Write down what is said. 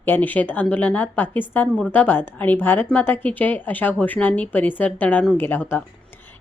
या निषेध आंदोलनात पाकिस्तान मुर्दाबाद आणि भारत माता की जय अशा घोषणांनी परिसर दणाणून गेला होता.